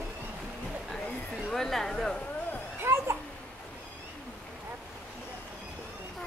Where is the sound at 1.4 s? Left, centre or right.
Centre.